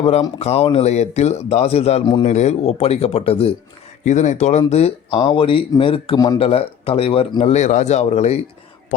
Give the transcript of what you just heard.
காவல் நிலையத்தில் தாசில்தார் முன்னிலையில் ஒப்படைக்கப்பட்டது. இதனைத் தொடர்ந்து ஆவடி மேற்கு மண்டல தலைவர் நெல்லை ராஜா அவர்களை.